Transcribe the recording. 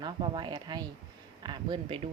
เนาะเพราะว่าแอดให้ เบิ้ลไปด้วย